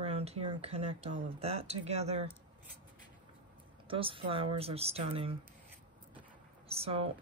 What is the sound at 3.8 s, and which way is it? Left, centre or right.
Speech, right.